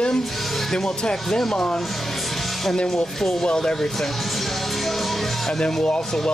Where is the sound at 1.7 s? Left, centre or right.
Centre.